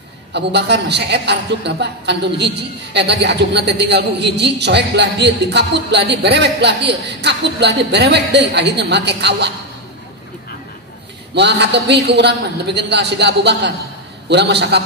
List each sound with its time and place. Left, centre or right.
0.3 s a man's voice: right
11.3 s a man's voice: right